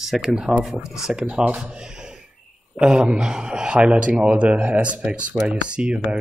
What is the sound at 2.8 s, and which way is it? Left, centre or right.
Speech, centre.